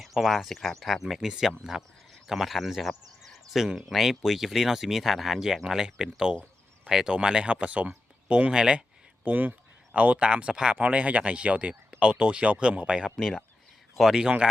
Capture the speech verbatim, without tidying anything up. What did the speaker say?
เพราะว่าสิขาดธาตุแมกนีเซียมนะครับกำมะถันสิครับ ซึ่งในปุ๋ยกิฟฟารีนเราสิมีธาตุอาหารแยกมาเลยเป็นโตไผ่โตมาเลยเฮาผสมปรุงให้เลยปรุงเอาตามสภาพเฮาเลยเฮาอยากให้เขียวติเอาโตเขียวเพิ่มเข้าไปครับนี่แหละ ข้อดีของการ